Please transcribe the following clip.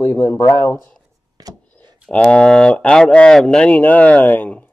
Cleveland Browns. Out of 99.